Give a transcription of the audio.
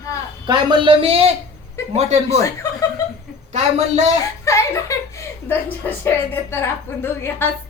काय म्हणलं मी? मोठ्यान बोल, काय म्हणलं? नाही, नाही. दोन चार शिव्या देत तर आपण दोघे.